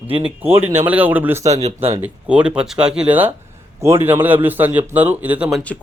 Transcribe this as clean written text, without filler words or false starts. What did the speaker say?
దీన్ని కోడి నెమలిగా కూడా పిలుస్తారని చెప్తున్నారండి. కోడి పచ్చకాకి లేదా కోడి నెమలిగా పిలుస్తారని చెప్తున్నారు. ఇదైతే మంచి.